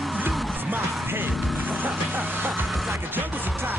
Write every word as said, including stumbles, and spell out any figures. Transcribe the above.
Lose my head. Like a jungle sometimes.